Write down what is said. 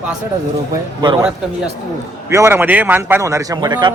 65,000 रुपये. व्यवहारात कमी जास्त होईल. व्यवहारामध्ये मानपान होणार आहे 100%.